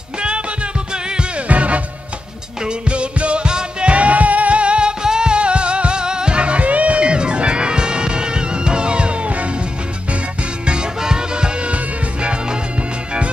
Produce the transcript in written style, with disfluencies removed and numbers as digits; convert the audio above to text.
Never, never, baby. No, no, no, I never be the same. Oh, if I ever lose this love.